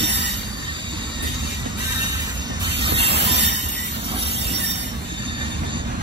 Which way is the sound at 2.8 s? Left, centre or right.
Centre.